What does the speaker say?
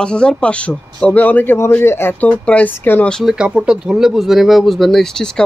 5500। তবে অনেকে ভাবে যে এত প্রাইস কেন, আসলে কাপড়টা ধরলে বুঝবেন, এভাবে বুঝবেন না। স্টিচ।